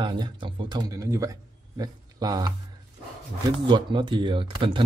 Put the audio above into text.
Nhé, dòng phổ thông thì nó như vậy. Đấy là cái ruột nó thì phần thân.